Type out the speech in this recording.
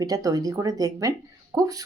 এটা তৈরি করে দেখবেন, খুব।